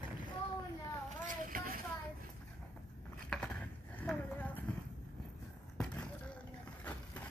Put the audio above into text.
Oh no. Alright, 5-5. Oh no.